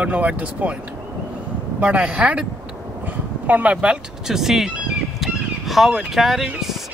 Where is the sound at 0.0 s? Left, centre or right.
Right.